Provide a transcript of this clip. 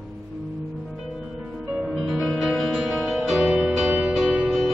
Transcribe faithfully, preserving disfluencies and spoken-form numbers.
(no speech)